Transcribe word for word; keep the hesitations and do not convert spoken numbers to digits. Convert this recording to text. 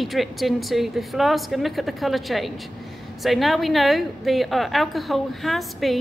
Dripped into the flask, and look at the colour change. So now we know the uh, alcohol has been